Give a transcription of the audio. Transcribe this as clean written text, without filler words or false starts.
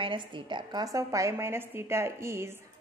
Minus theta. Cos of pi minus theta is